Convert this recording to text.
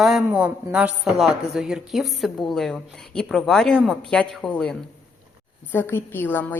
Наш салат із огірків з цибулею і проварюємо 5 хвилин. Закипіла моя.